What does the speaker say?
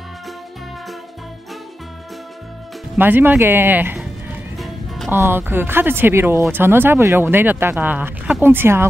마지막에 그 카드 채비로 전어 잡으려고 내렸다가 학꽁치하고.